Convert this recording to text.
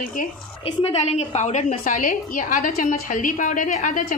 के इसमें डालेंगे पाउडर मसाले। ये आधा चम्मच हल्दी पाउडर है, आधा चम्मच।